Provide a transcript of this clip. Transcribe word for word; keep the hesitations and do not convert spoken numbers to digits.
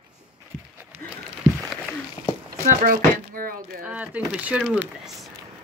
It's not broken. We're all good. I think we should have moved this.